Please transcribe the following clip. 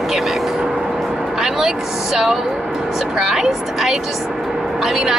Gimmick. I'm like so surprised. I mean,